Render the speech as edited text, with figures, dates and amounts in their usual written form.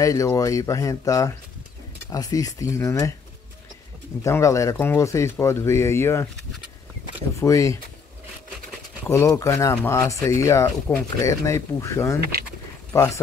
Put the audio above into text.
Melhor aí pra gente tá assistindo, né? Então, galera, como vocês podem ver aí, ó, eu fui colocando a massa aí, o concreto, né? E puxando, passando.